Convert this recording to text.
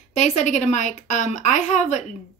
They said to get a mic. I have